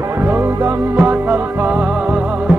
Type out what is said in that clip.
Zogam a salpha.